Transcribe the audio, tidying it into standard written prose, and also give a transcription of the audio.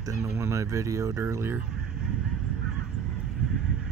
Than the one I videoed earlier.